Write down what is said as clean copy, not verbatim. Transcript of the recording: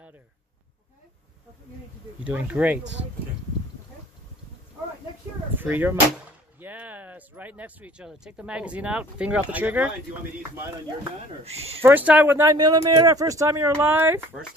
Better. Okay? That's what you need to do. You're doing great. Okay. All right, next shooter. Free your mind. Yes, right next to each other. Take the magazine out, finger out the trigger. Mine. Do you want me to use mine on your gun or? First time with 9mm, first time in your life. First.